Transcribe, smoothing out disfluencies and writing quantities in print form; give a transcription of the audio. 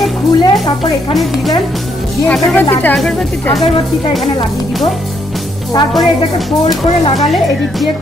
খুলে তারপর এখানে দিবেন, দিয়ে আগরবাতিটা এখানে লাগিয়ে দিব। তারপরে এটাকে ফোল্ড করে লাগালে এদিক দিয়ে।